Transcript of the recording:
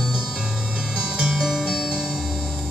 (no speech)